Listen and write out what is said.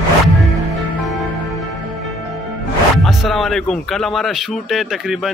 अस्सलाम वालेकुम। कल हमारा शूट है तकरीबन।